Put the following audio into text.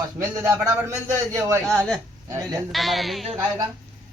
મેલ દે દા, ફટાફટ મેલ દે જે હોય. હા, લે. હા, મેલ દે તમારે, મેલ દે કાંઈ કા.